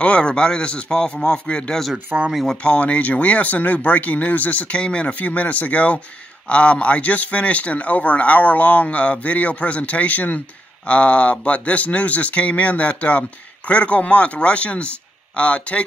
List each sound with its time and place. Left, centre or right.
0.0 s speech: centre
2.1 s speech: right
2.5 s speech: left